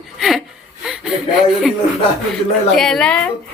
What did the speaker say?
खेळायला दिलं नाही, तिला लागलं. त्याला.